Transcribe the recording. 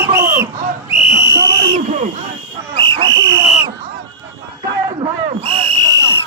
সবার মুখে একই আওয়াজ, কায়েস ভাইয়ের।